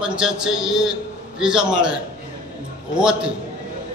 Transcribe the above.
પંચાયત છે એ ત્રીજા માળે હોવાથી.